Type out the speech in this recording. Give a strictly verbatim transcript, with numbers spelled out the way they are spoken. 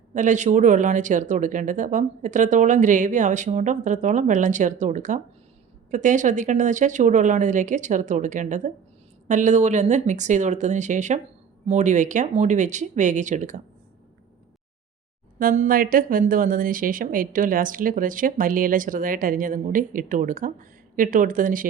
നല്ല ചൂടുവെള്ളമാണ് ചേർത്ത് കൊടുക്കേണ്ടത്. അപ്പം എത്രത്തോളം ഗ്രേവി ആവശ്യമുണ്ടോ അത്രത്തോളം വെള്ളം ചേർത്ത് കൊടുക്കാം. പ്രത്യേകം ശ്രദ്ധിക്കേണ്ടതെന്ന് വെച്ചാൽ ചൂടുവെള്ളമാണ് ഇതിലേക്ക് ചേർത്ത് കൊടുക്കേണ്ടത്. നല്ലതുപോലെ ഒന്ന് മിക്സ് ചെയ്ത് കൊടുത്തതിന് ശേഷം മൂടി വയ്ക്കാം. മൂടി വെച്ച് വേവിച്ചെടുക്കാം. നന്നായിട്ട് വെന്ത് വന്നതിന് ശേഷം ഏറ്റവും ലാസ്റ്റിൽ കുറച്ച് മല്ലിയില ചെറുതായിട്ട് അരിഞ്ഞതും കൂടി ഇട്ട് കൊടുക്കാം. ഇട്ട് കൊടുത്തതിന് ശേഷം.